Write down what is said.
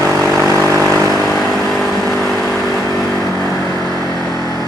(no speech)